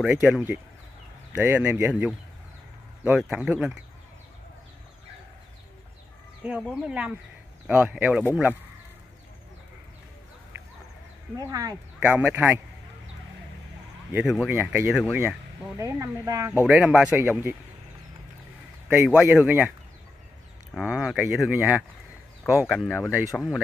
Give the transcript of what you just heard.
Để trên luôn chị, để anh em dễ hình dung. Rồi thẳng thước lên. Eo 45. Rồi eo là 45. Mét 2. Cao mét 2. Dễ thương quá cả nhà, cây dễ thương quá cả nhà. Bầu đế 53. Bầu đế 53 xoay vòng chị. Cây quá dễ thương cả nhà. Đó, cây dễ thương cả nhà ha. Có cành bên đây xoắn bên đây.